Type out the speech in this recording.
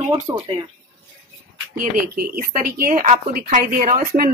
Notes होते हैं। ये देखिए इस तरीके आपको दिखाई दे रहा हो, इसमें।